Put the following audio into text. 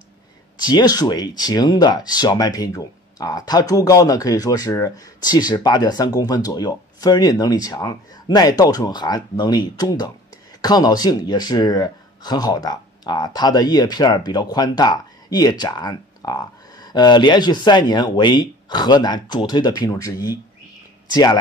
节水型的小麦品种啊。它株高呢可以说是78.3公分左右，分蘖能力强，耐倒春寒能力中等，抗倒性也是很好的啊。它的叶片比较宽大，叶展啊，连续3年为河南主推的品种之一。接下来。